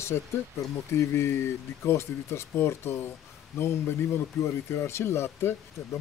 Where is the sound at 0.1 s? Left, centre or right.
Left.